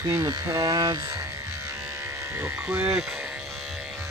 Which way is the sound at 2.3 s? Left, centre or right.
Right.